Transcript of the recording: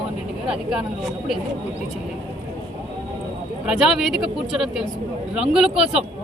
రెడ్డి గారు అధికారంలో ఉన్నప్పుడు ఎందుకు పూర్తి చేయలేదు? ప్రజావేదిక కూర్చోవడం తెలుసు, రంగుల కోసం.